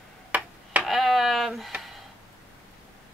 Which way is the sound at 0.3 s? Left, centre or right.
Centre.